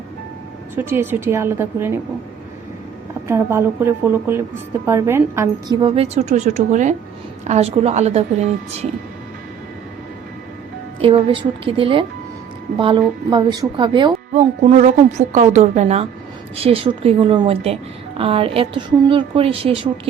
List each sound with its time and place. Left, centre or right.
0.8 s a woman's voice: centre
3.2 s a woman's voice: centre
5.8 s a woman's voice: right
11.0 s a woman's voice: right
14.3 s a woman's voice: right